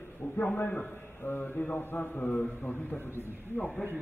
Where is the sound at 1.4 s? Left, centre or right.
Left.